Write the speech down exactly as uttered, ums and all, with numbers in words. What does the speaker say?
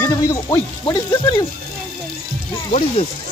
ये देखो, ये देखो, ओए, what is this Maryam? What is this?